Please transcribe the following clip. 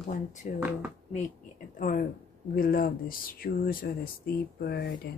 Want to make it, or we love the shoes or the slipper, then.